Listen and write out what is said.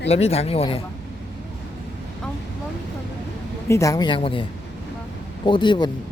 แล้วมีถังอยู่บ่เนี่ย เอาบ่มีคน มีถังมีหยังบ่เนี่ย บ่ ปกติเพิ่น